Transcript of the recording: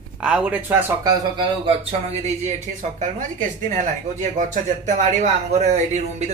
ଆଉ ଗୋଟେ ଛୁଆ ସକାଳୁ ସକାଳୁ ଗଛ ଲଗେଇ ଦେଇଛି ଏଠି। ସକାଳୁ ନୁହଁ, ଆଜି କିଛି ଦିନ ହେଲାଣି। କହୁଛି ଏ ଗଛ ଯେତେ ମାଡ଼ିବ ଆମ ଘରେ ଏଇଠି ରୁମ୍ ଭିତରେ।